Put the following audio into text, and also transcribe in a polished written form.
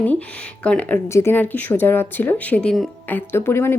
কারণ যেদিন আর কি সোজা রথ ছিল সেদিন এত পরিমাণে।